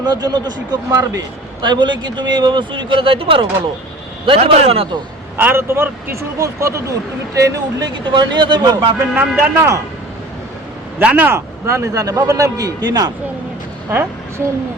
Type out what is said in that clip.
ওনার জন্য তো শিক্ষক মারবে, তাই বলে কি তুমি এইভাবে চুরি করে যাইতে পারো বলো? যাইতে পারবে না তো। আর তোমার কিশোরগঞ্জ কত দূর? তুমি ট্রেনে উঠলে কি তোমার নিয়ে যাবো? তোমার বাপের নাম জানো? জানো? জানে জানে। বাবার নাম কি? কি নাম? হ্যাঁ।